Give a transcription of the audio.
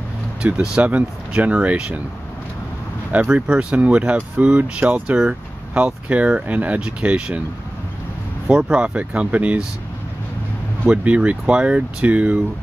To the seventh generation. Every person would have food, shelter, health care, and education. For-profit companies would be required to